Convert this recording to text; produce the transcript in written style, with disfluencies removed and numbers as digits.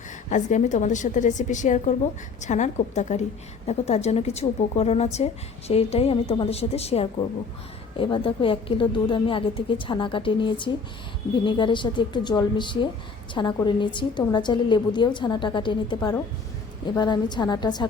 আজকে আমি তোমাদের সাথে রেসিপি শেয়ার করব ছানার কোপ্তাকারি। দেখো, তার জন্য কিছু উপকরণ আছে, সেইটাই আমি তোমাদের সাথে শেয়ার করব। এবার দেখো, 1 কিলো দুধ আমি আগে থেকে ছানা কাটিয়ে নিয়েছি। ভিনেগারের সাথে একটু জল মিশিয়ে ছানা করে নিয়েছি। তোমরা চাইলে লেবু দিয়েও ছানাটা কাটিয়ে নিতে পারো। এবার আমি ছানাটা।